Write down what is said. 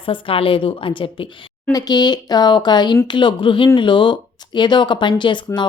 Success కాలేదు అని చెప్పి. మనకి ఒక ఇంట్లో గృహిణులు ఏదో ఒక పని చేసుకుందాం.